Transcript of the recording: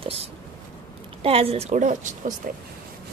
Tassels కూడా వస్తాయి.